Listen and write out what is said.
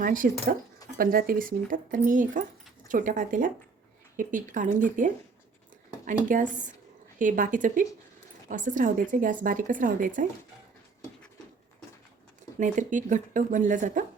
छान शिजतं 15 ते 20 मिनटात. तर मी एका छोट्या पातेल्यात हे पीठ काढून घेते आणि गॅस हे बाकीचं पीठ असंच राहू द्यायचं आहे, गॅस बारीकच राहू द्यायचा आहे, नाहीतर पीठ घट्ट बनलं जातं.